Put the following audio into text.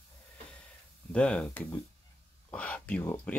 Да, как бы пиво вредно.